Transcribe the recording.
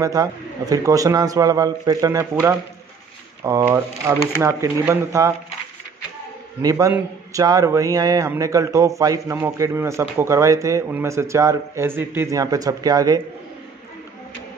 था। और फिर क्वेश्चन आंसर वाला पैटर्न है पूरा। और अब इसमें आपके निबंध था, निबंध 4 वही आए, हमने कल टॉप 5 नमो अकेडमी में सबको करवाए थे, उनमें से 4 as it is यहाँ पे छप के आ गए।